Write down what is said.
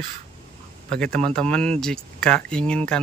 Bagi teman-teman jika inginkan.